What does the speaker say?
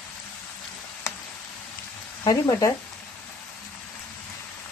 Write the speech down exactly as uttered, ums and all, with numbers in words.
हरी मटर।